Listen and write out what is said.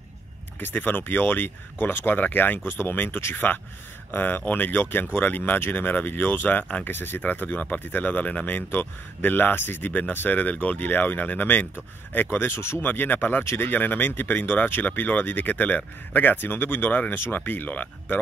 Che Stefano Pioli con la squadra che ha in questo momento ci fa. Ho negli occhi ancora l'immagine meravigliosa, anche se si tratta di una partitella d'allenamento, dell'assist di Bennacer e del gol di Leao in allenamento. Ecco, adesso Suma viene a parlarci degli allenamenti per indorarci la pillola di De Ketelaere. Ragazzi, non devo indorare nessuna pillola, però.